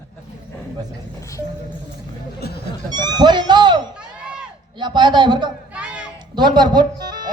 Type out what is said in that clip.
पोरींनो, या पायात आहे बरं का दोन भरपूर.